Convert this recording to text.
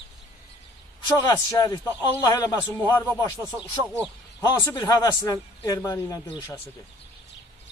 Uşaq əsgərlikdə, Allah eləməsin, müharibə başlasa, uşaq o hansı bir həvəslə erməni ilə döyüşəsidir.